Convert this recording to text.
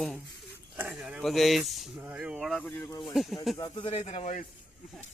അപ്പൊ ഗൈസ്.